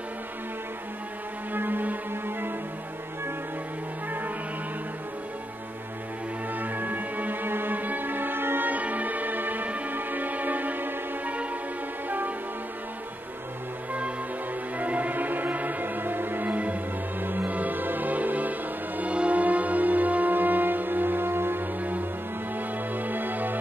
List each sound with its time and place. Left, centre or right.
1.5 s music: right
6.6 s music: right
14.8 s music: right